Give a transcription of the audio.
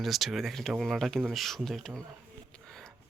চেষ্টা করি। দেখেন এটা ওড়নাটা কিন্তু অনেক সুন্দর একটা ওড়না।